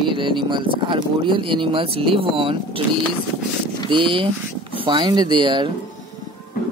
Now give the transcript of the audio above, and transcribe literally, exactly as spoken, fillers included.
Animals. Arboreal animals live on trees. They find their